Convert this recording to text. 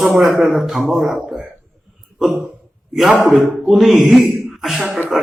पावसामुळे आपल्याला थांबावं लागत आहे. पण यापुढे कोणीही अशा प्रकारचे.